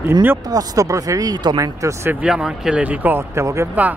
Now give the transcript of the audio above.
Il mio posto preferito, mentre osserviamo anche l'elicottero che va,